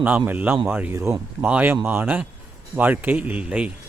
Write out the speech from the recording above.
நாம் எல்லாம் வாழ்கிறோம். மாயமான வாழ்க்கை இல்லை.